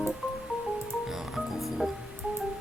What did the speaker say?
แล้วอัพโกคู